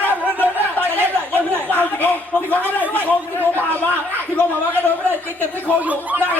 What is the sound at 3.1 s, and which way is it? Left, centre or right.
Speech, left.